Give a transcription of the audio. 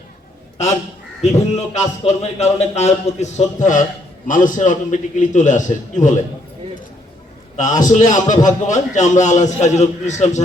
তার বিভিন্ন কাজকর্মের কারণে তার প্রতি শ্রদ্ধা মানুষের অটোমেটিক্যালি চলে আসে, কি বলেন? তা আসলে আমরা ভাগ্যবান যে আমরা আলহাজ কাজী রফিকুল ইসলাম।